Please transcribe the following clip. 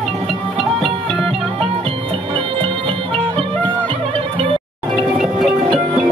(no speech)